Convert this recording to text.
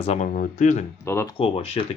За минулий тиждень. Додатково ще такі.